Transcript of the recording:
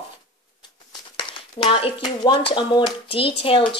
Now, if you want a more detailed